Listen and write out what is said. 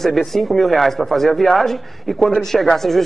Receber R$ 5.000 para fazer a viagem e quando ele chegasse em Juiz